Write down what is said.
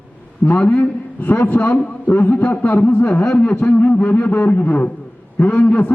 Mali, sosyal, özlük haklarımız ve her geçen gün geriye doğru gidiyor. Güvencesiz.